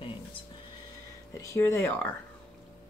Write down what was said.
But here they are.